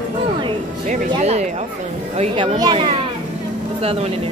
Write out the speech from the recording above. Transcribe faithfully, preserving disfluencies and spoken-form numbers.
Orange. Yellow. Very good. Awesome. Oh, you got one more in there. What's the other one in there?